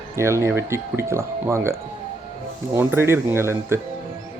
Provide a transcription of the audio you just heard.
இளநியை வெட்டி குடிக்கலாம் வாங்க. 1.5 அடி இருக்குங்க லென்த்து.